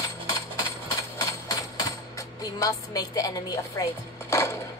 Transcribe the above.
We must make the enemy afraid.